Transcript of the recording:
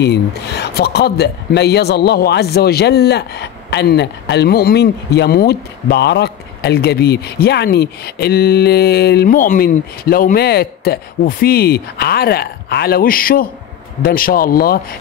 فقد ميز الله عز وجل أن المؤمن يموت بعرق الجبين، يعني المؤمن لو مات وفيه عرق على وشه ده إن شاء الله.